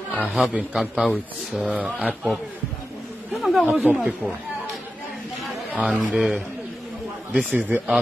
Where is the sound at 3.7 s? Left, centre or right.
Centre.